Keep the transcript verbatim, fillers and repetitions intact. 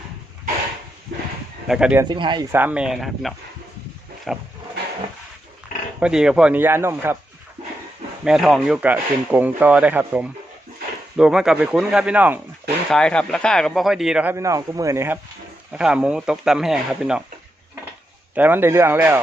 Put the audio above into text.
แล้วก็เดือนสิงหาอีกสามแม่นะครับพี่น้อง ครับ พอดีกับพวกนิยานมครับ แม่ทองอยู่กับขึ้นกงต่อได้ครับ ผม ลูกมันก็ไปคุ้นครับพี่น้องคุ้นขายครับราคาก็บ่ค่อยดีหรอกครับพี่น้องกูมือนี่ครับราคาหมูตกต่ำแห้งครับพี่น้อง แต่มันได้เรื่องแล้ว